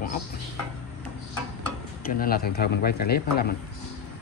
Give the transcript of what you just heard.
Ốc. Cho nên là thường thường mình quay clip đó là mình.